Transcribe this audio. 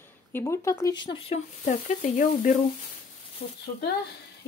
И будет отлично все. Так, это я уберу вот сюда.